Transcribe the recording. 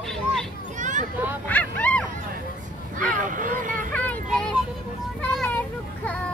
Bună, haide să ne jucăm.